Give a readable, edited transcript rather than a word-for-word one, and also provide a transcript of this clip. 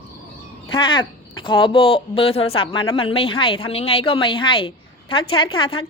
ถ้าขอเบอร์โทรศัพท์มาแล้วมันไม่ให้ทำยังไงก็ไม่ให้ ทักแชทค่ะทัก